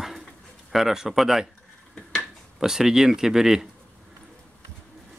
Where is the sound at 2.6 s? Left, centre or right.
Centre.